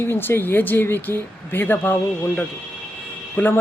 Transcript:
జీవించే ఏ జీవికి భేదభావం ఉండదు. కుల.